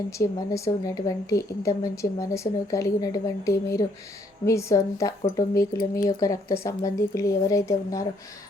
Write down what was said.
మంచి మనసు ఉన్నటువంటి, ఇంత మంచి మనసును కలిగినటువంటి మీరు మీ సొంత కుటుంబీకులు, మీ యొక్క రక్త సంబంధికులు ఎవరైతే ఉన్నారో.